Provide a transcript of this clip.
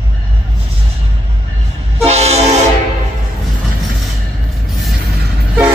(no speech)